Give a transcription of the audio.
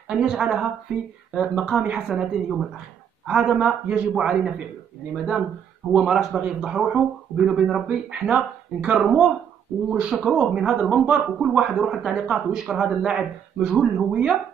أن يجعلها في مقام حسناته يوم الآخرة. هذا ما يجب علينا فعله، يعني ما دام هو ما راش باغي يفضح روحه وبينه وبين ربي، إحنا نكرموه ونشكروه من هذا المنبر، وكل واحد يروح التعليقات ويشكر هذا اللاعب مجهول الهوية.